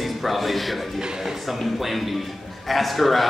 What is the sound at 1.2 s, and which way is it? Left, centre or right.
Speech, centre.